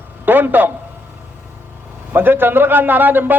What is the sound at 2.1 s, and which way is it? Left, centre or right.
A man's voice, right.